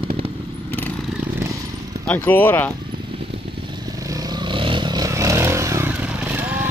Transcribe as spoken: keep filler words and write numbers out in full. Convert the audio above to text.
Ancora?